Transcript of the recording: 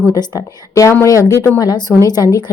होत असतात. त्यामुळे अगदी तुम्हाला सोने चांदी.